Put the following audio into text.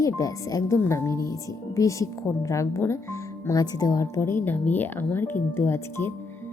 ব্যাস একদম নামিয়ে নিয়েছি, বেশিক্ষণ রাখবো না। মাছ দেওয়ার পরেই নামিয়ে আমার কিন্তু আজকে।